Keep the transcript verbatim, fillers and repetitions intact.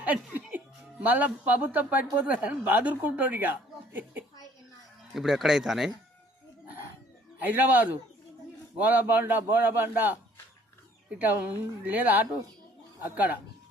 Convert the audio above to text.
మళ్ళా ప్రభుత్వం పడిపోతుంది అని బాదురుకుంటాడు ఇక. ఇప్పుడు ఎక్కడైతానే? హైదరాబాదు, బోరబండ బోరబండ ఇట్లా ఉం- లేదా అటు అక్కడ.